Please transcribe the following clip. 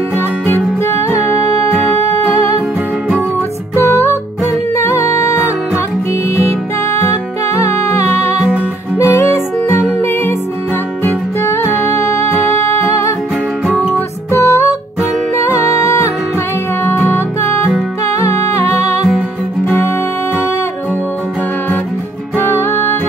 Na kita. Gusto ko nang makita ka, miss na miss na kita. Gusto ko nang mayakap ka, pero.